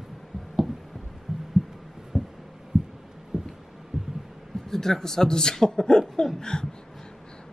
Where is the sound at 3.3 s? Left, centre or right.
Centre.